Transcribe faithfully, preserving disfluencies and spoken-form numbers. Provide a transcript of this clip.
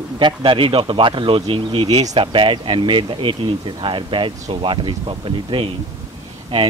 Get the rid of the water lodging, we raised the bed and made the eighteen inches higher bed so water is properly drained. And